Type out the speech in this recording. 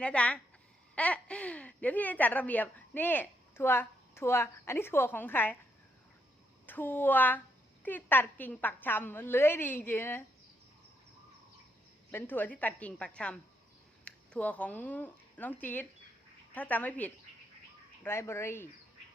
นะจ๊ะ เดี๋ยวพี่จะจัดระเบียบ นี่ถั่วอันนี้ถั่วของใคร ถั่ว ที่ตัดกิ่งปักชำมันเลื้อยดีจริงๆนะ เป็นถั่วที่ตัดกิ่งปักชำ ถั่วของน้องจี๊ด ถ้าจำไม่ผิด ไรเบอรี่